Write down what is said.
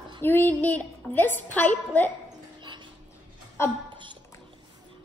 You need this pipelet, a